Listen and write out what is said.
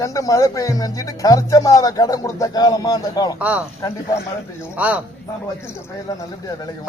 கண்டு மழை பெய்யும் நினைச்சிட்டு கரைச்சமாவை கடன் கொடுத்த காலமா அந்த காலம். கண்டிப்பா மழை பெய்யும். நாம வச்சிருக்க பயிரெல்லாம் நல்லபடியா விளையும்.